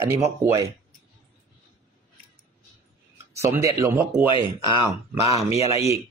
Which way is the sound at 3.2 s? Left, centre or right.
Centre.